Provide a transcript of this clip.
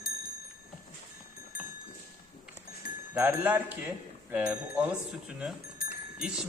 Derler ki bu ağız sütünü.